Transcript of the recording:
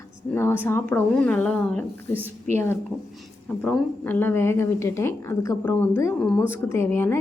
நான் சாப்பிடவும் நல்லா கிறிஸ்பியாக இருக்கும். அப்புறம் நல்லா வேக விட்டுட்டேன். அதுக்கப்புறம் வந்து மொமோஸ்க்கு தேவையான.